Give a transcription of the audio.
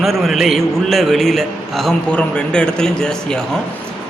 உணர்வு நிலை உள்ள வெளியில் அகம் புறம் ரெண்டு இடத்துலையும் ஜாஸ்தியாகும்.